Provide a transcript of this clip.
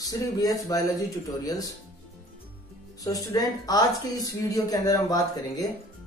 Shri BH biology tutorials. So student, आज के इस वीडियो के अंदर हम बात करेंगे।